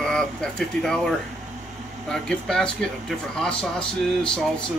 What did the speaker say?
That $50 gift basket of different hot sauces, salsas,